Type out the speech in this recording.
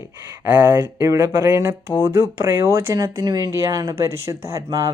ഇവിടെ പറയുന്ന പൊതു പ്രയോജനത്തിന് വേണ്ടിയാണ് പരിശുദ്ധാത്മാവ്.